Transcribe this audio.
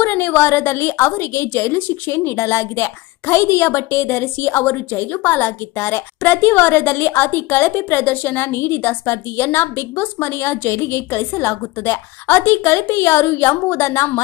ಮೂರನೇ ವಾರದಲ್ಲಿ ಅವರಿಗೆ ಜೈಲು ಶಿಕ್ಷೆ ನೀಡಲಾಗಿದೆ. ಖೈದಿಯ ಬಟ್ಟೆ ಧರಿಸಿ ಅವರು ಜೈಲು ಪಾಲಾಗಿದ್ದಾರೆ. ಪ್ರತಿ ವಾರದಲ್ಲಿ ಅತಿ ಕಳಪೆ ಪ್ರದರ್ಶನ ನೀಡಿದ ಸ್ಪರ್ಧಿಯನ್ನ ಬಿಗ್ ಬಾಸ್ ಮನೆಯ ಜೈಲಿಗೆ ಕಳಿಸಲಾಗುತ್ತದೆ. ಅತಿ ಕಳಪೆ ಯಾರು ಎಂಬುದನ್ನ.